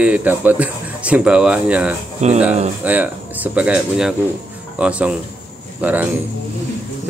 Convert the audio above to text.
Dapat sing bawahnya. Minta kayak supaya kayak punya aku kosong barangnya.